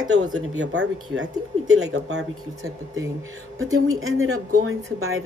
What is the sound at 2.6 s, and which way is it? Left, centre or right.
Speech, centre.